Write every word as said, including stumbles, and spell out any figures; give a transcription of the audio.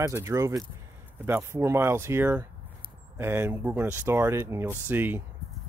I drove it about four miles here, and we're gonna start it, and you'll see.